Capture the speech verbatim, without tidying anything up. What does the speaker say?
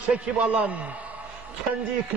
Çekip alan, kendi.